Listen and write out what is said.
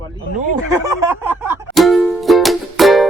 Ano?